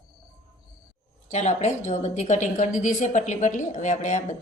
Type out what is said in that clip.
ચાલો, આપણે જો બધી કટિંગ કરી દીધી છે પતલી પતલી. હવે આપણે આ બધી.